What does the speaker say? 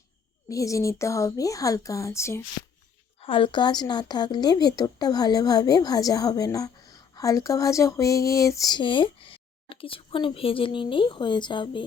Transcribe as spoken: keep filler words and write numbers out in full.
ভেজে নিতে হবে হালকা আঁচে। হালকা আঁচ না থাকলে ভেতরটা ভালোভাবে ভাজা হবে না। হালকা ভাজা হয়ে গিয়েছে, আর কিছুক্ষণ ভেজে নিলেই হয়ে যাবে।